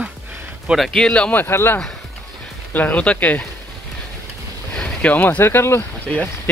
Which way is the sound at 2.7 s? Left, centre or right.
Left.